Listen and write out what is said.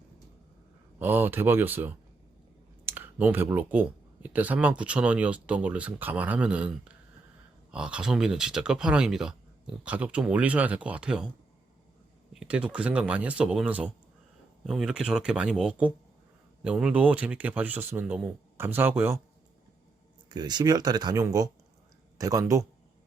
아, 대박이었어요. 너무 배불렀고 이때 39,000원이었던 걸로 감안하면은 아, 가성비는 진짜 끝판왕입니다. 가격 좀 올리셔야 될 것 같아요. 이때도 그 생각 많이 했어, 먹으면서. 이렇게 저렇게 많이 먹었고, 네, 오늘도 재밌게 봐주셨으면 너무 감사하고요. 그 12월 달에 다녀온 거 대관도.